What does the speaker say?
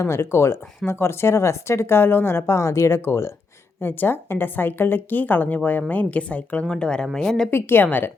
എന്നൊരു കോള്. എന്നാൽ കുറച്ച് നേരം റെസ്റ്റ് എടുക്കാമല്ലോ എന്ന് പറഞ്ഞപ്പോൾ ആദിയുടെ കോള്. എന്ന് വെച്ചാൽ എന്റെ സൈക്കിളിന്റെ കീ കളഞ്ഞു പോയമ്മ, എനിക്ക് സൈക്കിളും കൊണ്ട് വരാൻ വയ്യ, എന്നെ പിക്ക് ചെയ്യാൻ വരാൻ.